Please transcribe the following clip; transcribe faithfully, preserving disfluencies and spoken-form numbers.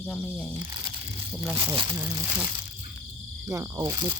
ก็ไม่ใหญ่ กำลังออกมานะคะ ยังออกไม่